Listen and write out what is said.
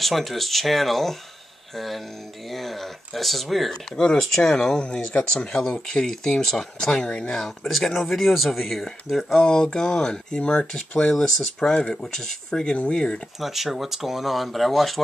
Just went to his channel, and yeah, this is weird. I go to his channel, and he's got some Hello Kitty theme song playing right now, but he's got no videos over here. They're all gone. He marked his playlist as private, which is friggin' weird. Not sure what's going on, but I watched